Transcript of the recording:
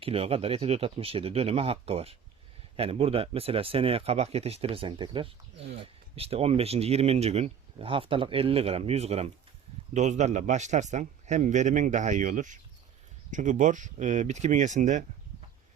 Kilo kadar Eti 467 dönüme hakkı var. Yani burada mesela seneye kabak yetiştirirsen tekrar işte 15. 20. gün haftalık 50 gram 100 gram dozlarla başlarsan hem verimin daha iyi olur. Çünkü bor bitki bünyesinde.